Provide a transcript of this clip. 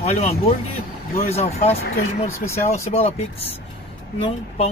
Olha o hambúrguer, 2 alface, queijo de molho especial, cebola pix, num pão.